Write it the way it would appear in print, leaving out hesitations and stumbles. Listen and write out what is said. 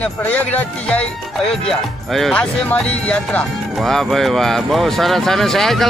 પ્રયાગરાજથી જાય અયોધ્યા. અયોધ્યા. આ છે મારી યાત્રા. વાહ ભાઈ વાહ, બહુ સરસ. અને સાયકલ.